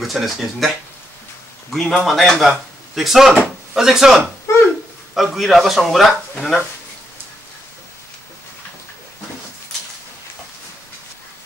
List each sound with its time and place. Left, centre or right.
0.0 s a man's voice: centre
1.7 s a man's voice: centre
4.5 s a sound: left
5.1 s a man's voice: centre